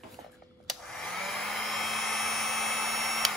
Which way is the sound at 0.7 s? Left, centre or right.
Centre.